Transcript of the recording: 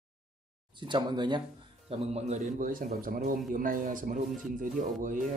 Xin chào mọi người nhé. Chào mừng mọi người đến với sản phẩm Smart Home. Thì hôm nay Smart Home xin giới thiệu với